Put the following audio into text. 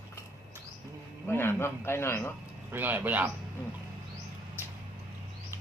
ไม่หนามเนาะไก่หน่อยเนาะ ไปหน่อยบ่อยาก อืม